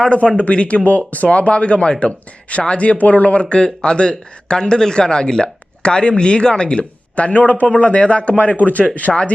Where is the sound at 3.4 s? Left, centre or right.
Left.